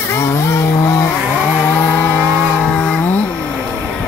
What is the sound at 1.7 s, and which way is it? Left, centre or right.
Chainsaw, left.